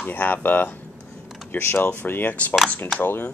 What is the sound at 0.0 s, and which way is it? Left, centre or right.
Speech, left.